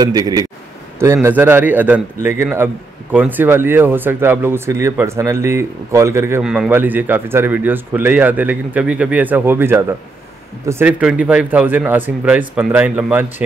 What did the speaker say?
दिख रही है। तो ये नज़र आ रही अदंत, लेकिन अब कौन सी वाली है हो सकता है आप लोग उसके लिए पर्सनली कॉल करके मंगवा लीजिए। काफ़ी सारे वीडियोस खुले ही आते हैं, लेकिन कभी कभी ऐसा हो भी जाता। तो सिर्फ 25,000 asking price, 15 inch लंबा, 6।